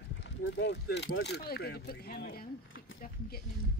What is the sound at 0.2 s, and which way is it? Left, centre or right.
Speech, left.